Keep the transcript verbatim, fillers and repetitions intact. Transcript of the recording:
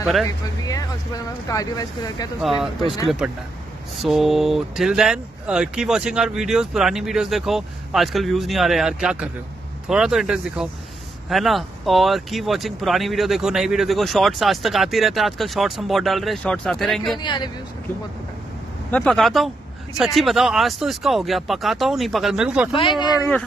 पर है। पेपर भी है और उसके बाद हमारा कार्डियोवैस्कुलर का है, तो उसके लिए आ, तो उसके लिए पढ़ना है। So till then keep watching our videos. पुरानी वीडियोस देखो, आजकल व्यूज नहीं आ रहे यार, क्या कर रहे हो, थोड़ा तो इंटरेस्ट दिखाओ, है ना। और कीप वॉचिंग, पुरानी वीडियो देखो, नई वीडियो देखो। शॉर्ट्स आज तक आती रहते हैं, आजकल शॉर्ट्स हम बहुत डाल रहे हैं, शॉर्ट्स आते रहेंगे। क्यों नहीं आ रहे व्यूज? क्यों? बहुत पका मैं पकाता हूँ, सच्ची बताओ, आज तो इसका हो गया, पकाता हूँ नहीं पकाता, मेरे को पसंद।